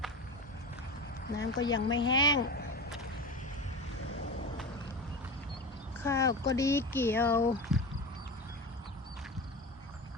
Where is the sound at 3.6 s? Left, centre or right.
Left.